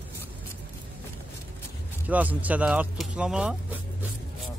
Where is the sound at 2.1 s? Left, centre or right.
Centre.